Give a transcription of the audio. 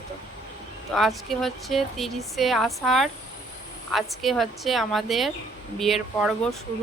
তো আজকে হচ্ছে 30শে আষাঢ়, আজকে হচ্ছে আমাদের বিয়ের পর্ব শুরু।